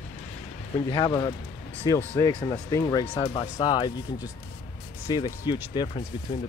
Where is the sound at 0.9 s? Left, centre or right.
Centre.